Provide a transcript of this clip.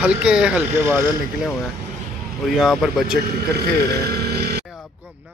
हल्के हल्के बादल निकले हुए हैं और यहाँ पर बच्चे क्रिकेट खेल रहे हैं। आपको हम ना।